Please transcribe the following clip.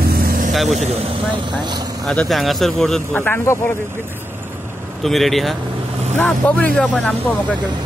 काय पयशे दिवना? नाही काय. आतां ते हांगासर परतून आतां आमकां परत. तुमी रेडी आहा? ना, पब्लीक पण आमकां म्हाका.